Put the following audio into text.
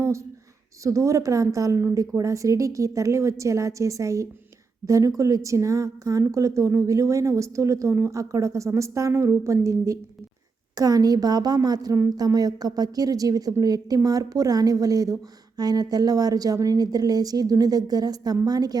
సుదూర ప్రాంతాల నుండి కూడా షిరిడీకి తరలివచ్చేలా చేశాయి. ధనికులిచ్చిన కానుకలతోనూ, విలువైన వస్తువులతోనూ అక్కడొక సంస్థానం రూపొందింది. కాని బాబా మాత్రం తమ యొక్క ఫకీరు జీవితంలో ఎట్టి మార్పూ రానివ్వలేదు. ఆయన తెల్లవారుజామునే నిద్రలేచి ధుని దగ్గర స్తంభానికి.